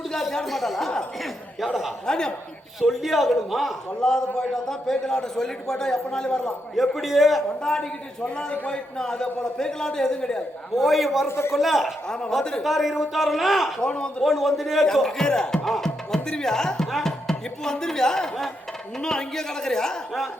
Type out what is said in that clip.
வீட்டுக்காரர் தேட மாட்டாளா? ஏடா? ராணியம். சொல்லி ஆகணுமா? சொல்லாத போயிட்டா தான் பேக்கலாட்டம். சொல்லிட்டு போயிட்டா எப்பனாலும் வரலாம். எப்படி? கொண்டாடிக்கிட்டு சொல்லாத போயிட்டுனா அதை போல பேக்கலாட்டம் எதுவும் கிடையாது. போய் வரதுக்குள்ள ஆமா, வந்துரு. 16 26னா போன் வந்துரு. போன் வந்துட்டே இருக்கும். எங்க கேக்குற? ஆ. வந்துருவியா? ஆ. இப்போ வந்துருவியா? ஆ. இன்னும் அங்கேயே கிடக்குறியா? ஆ.